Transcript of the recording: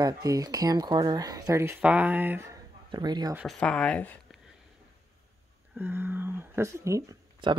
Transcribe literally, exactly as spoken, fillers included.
Got the camcorder thirty-five, the radio for five. Uh, this is neat. Seven.